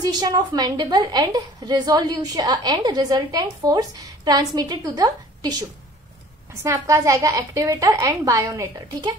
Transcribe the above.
Position of mandible and resolution and resultant force transmitted to the tissue. इसमें आपका आ जाएगा activator and बायोनेटर, ठीक है।